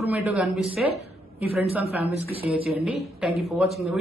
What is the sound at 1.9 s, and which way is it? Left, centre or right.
Speech, centre.